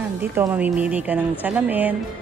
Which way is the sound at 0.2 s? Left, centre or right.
Centre.